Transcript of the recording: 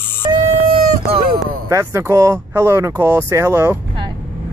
Oh. That's Nicole. Hello, Nicole. Say hello. Hi.